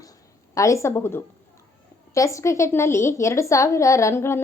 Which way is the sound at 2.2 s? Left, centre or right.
Left.